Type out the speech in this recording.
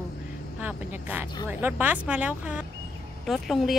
ภาพบรรยากาศด้วย รถบัสมาแล้วค่ะ รถโรงเรียน